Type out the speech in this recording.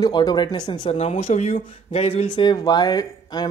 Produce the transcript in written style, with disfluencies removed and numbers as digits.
The auto brightness sensor. Now most of you guys will say why I am